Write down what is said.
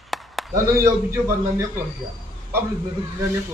Da nang yo video banani khlamya. Public ne dinani.